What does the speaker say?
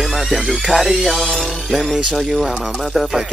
My damn Ducati on. Let me show you how my motherfucking.